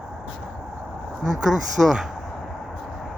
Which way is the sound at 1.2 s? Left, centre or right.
Centre.